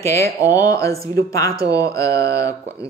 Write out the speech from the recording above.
Che ho sviluppato.